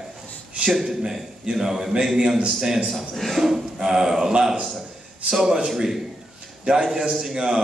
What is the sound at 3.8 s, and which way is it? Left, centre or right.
Speech, centre.